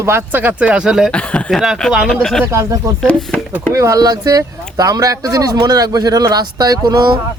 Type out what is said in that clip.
বাচ্চা কাচ্চা আসলে এরা খুব আনন্দের সাথে কাজটা করছে, তো খুবই ভালো লাগছে। তো আমরা একটা জিনিস মনে রাখবো, সেটা হলো রাস্তায় কোনো